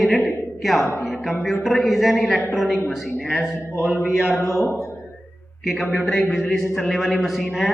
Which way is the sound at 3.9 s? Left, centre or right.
Left.